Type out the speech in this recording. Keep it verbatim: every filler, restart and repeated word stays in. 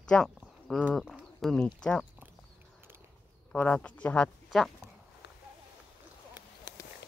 ちゃん、ぐうみちゃん、トラ吉はっちゃん。